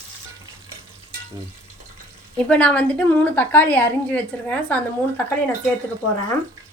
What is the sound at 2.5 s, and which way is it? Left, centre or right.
A woman's voice, centre.